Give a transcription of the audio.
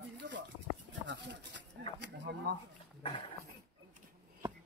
Muhammad.